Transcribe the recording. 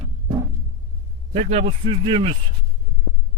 Tekrar bu süzdüğümüz.